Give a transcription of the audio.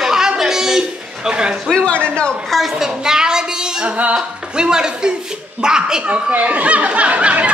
Harmony. Okay. We want to know personality. We want to see smile. Okay.